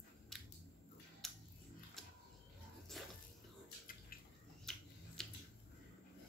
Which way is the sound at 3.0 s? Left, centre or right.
Centre.